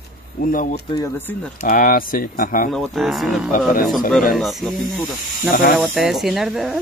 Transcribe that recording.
Una botella de thinner. Ah, sí, ajá. Una botella de thinner para disolver la pintura. No, pero la botella de thinner.